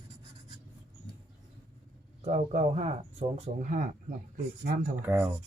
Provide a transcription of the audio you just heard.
995225 ห่วย เลขงามเท่าไหร่ เก้า